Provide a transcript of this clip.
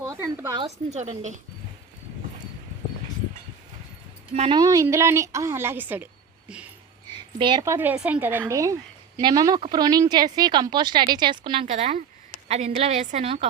పూత ఎంత బాగా వస్తుంది చూడండి. మనం ఇందులోని లాగేస్తాడు. బీరపాదు వేసాం కదండి, నిమ్మ మొక్క ప్రూనింగ్ చేసి కంపోస్ట్ రెడీ చేసుకున్నాం కదా, అది ఇందులో వేసాను.